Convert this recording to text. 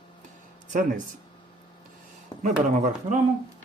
Це низ. Ми беремо верхню раму.